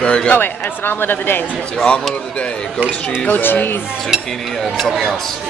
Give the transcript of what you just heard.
Very good. Oh wait, it's an omelet of the day, isn't it? It's the omelet of the day. Goat's cheese, and zucchini and something else.